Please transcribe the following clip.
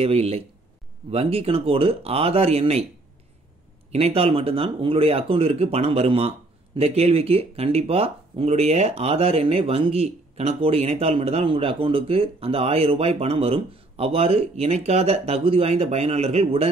தேவையில்லை. வங்கி கணக்கோடு ஆதார் எண்ணை இணைத்தால் மட்டும்தான் உங்களுடைய அக்கௌண்டிற்கு பணம் வருமா? இந்த கேள்விக்கு கண்டிப்பாக உங்களுடைய ஆதார் எண்ணை வங்கி கணக்கோடு இணைத்தால் மட்டும்தான் உங்களுடைய அக்கௌண்ட்டுக்கு அந்த 1000 ரூபாய் பணம் வரும். அவ்வாறு இணைக்காத தகுதி வாய்ந்த பயனாளர்கள் உடனே.